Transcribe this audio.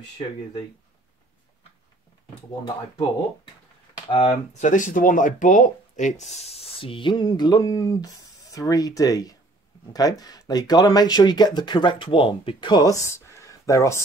Show you the one that I bought. So this is the one that I bought. It's Yinglung 3D. Okay, now you've got to make sure you get the correct one, because there are